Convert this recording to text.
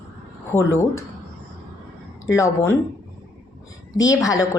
হলুদ, লবণ দিয়ে ভালো করে।